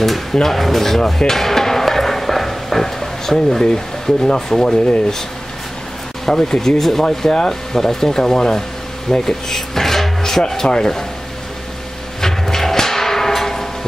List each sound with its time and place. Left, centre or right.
0.3 s a sound: centre
3.6 s speech: left
6.3 s speech: centre
9.2 s drawer open or close: centre
10.6 s speech: left
12.2 s music: centre